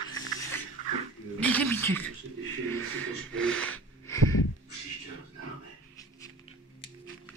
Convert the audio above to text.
Kde je míček? Se těším, jak si to spolu příště rozdáme.